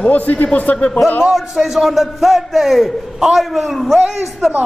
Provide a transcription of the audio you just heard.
होशी की पुस्तक में पढ़ा, The Lord says, on the third day, I will raise them up.